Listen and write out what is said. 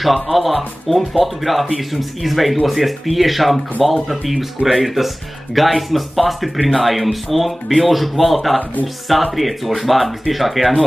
Alā, un fotogrāfijas jums izveidosies tiešām kvalitatīvas, kurai ir tas gaismas pastiprinājums, un bilžu kvalitāte būs satriecoša vārda vistiešākajā.